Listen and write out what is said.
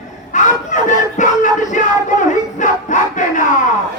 আপনাদের বাংলাদেশে আর কোনো হিংসা থাকবে না।